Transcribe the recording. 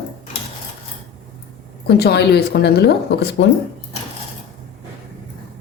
కొంచెం ఆయిల్ వేసుకోండి, అందులో ఒక స్పూన్.